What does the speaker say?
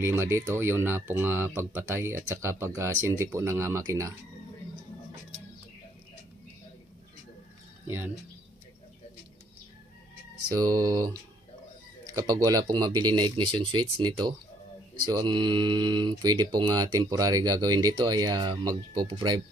Problema dito, yun na pong pagpatay at saka pagsindi po ng makina. Yan. So kapag wala pong mabili na ignition switch nito, so ang pwede pong temporary gagawin dito ay magpo-provide.